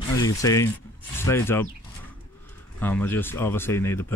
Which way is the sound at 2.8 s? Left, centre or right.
Centre.